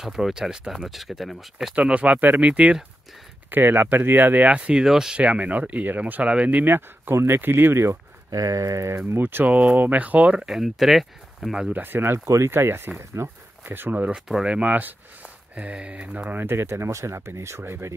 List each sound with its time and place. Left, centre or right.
0.0 s speech: centre
1.8 s speech: right
3.4 s speech: right
4.8 s speech: centre
5.2 s speech: right
8.3 s speech: right
9.5 s speech: right
10.4 s speech: centre
11.7 s speech: right
13.7 s speech: right
14.1 s speech: centre
14.5 s speech: right
16.3 s speech: right